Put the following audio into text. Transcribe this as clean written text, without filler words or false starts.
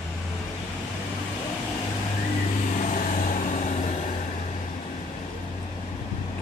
(no speech)